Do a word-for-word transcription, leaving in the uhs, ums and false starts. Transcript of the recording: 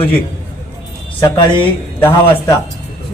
रोजी सकाळी दहा वाजता.